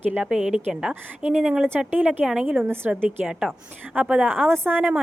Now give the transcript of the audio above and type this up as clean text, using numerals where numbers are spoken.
പേടിക്കണ്ട. ഇനി നിങ്ങൾ ചട്ടിയിലൊക്കെ ആണെങ്കിൽ ഒന്ന് ശ്രദ്ധിക്കുക കേട്ടോ. അപ്പോൾ അവസാനമായി.